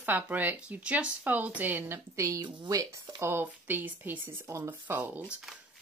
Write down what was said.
Fabric, you just fold in the width of these pieces on the fold.